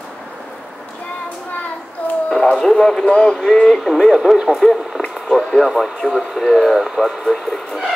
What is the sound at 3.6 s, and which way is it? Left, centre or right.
Speech, centre.